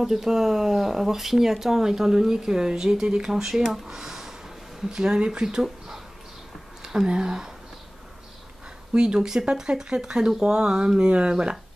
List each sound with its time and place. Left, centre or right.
0.0 s speech: centre
3.8 s a sound: centre
4.8 s speech: centre
8.9 s speech: right